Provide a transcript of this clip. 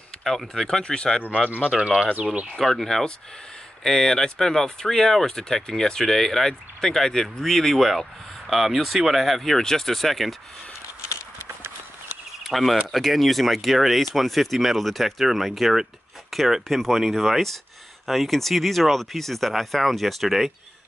Out into the countryside where my mother-in-law has a little garden house. And I spent about 3 hours detecting yesterday, and I think I did really well. You'll see what I have here in just a second. I'm again using my Garrett Ace 150 metal detector and my Garrett Carrot pinpointing device. You can see these are all the pieces that I found yesterday.